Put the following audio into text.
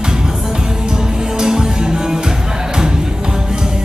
Mais aquilo do que eu imaginava. Comigo até.